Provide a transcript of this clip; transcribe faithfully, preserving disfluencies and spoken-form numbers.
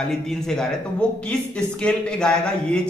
खाली तीन से गा रहे हैं, तो वो किस स्केल पे गाएगा ये।